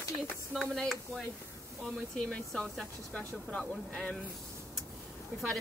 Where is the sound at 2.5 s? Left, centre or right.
Centre.